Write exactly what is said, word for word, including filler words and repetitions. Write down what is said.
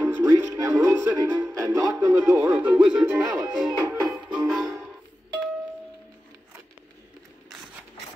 Reached Emerald City and knocked on the door of the wizard's palace.